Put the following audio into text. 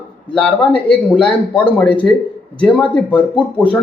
લાર્વાને એક મુલાયમ પડ મળે છે, જેમાંથી ભરપૂર પોષણ.